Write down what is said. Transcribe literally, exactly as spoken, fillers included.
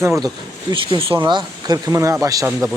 Vurduk. üç gün sonra kırkımına başlandı bu.